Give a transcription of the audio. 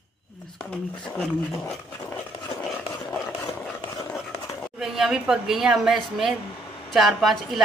इसको मिक्स करूँगी। सेवइयाँ भी पक गई हैं। अब मैं इसमें 4-5।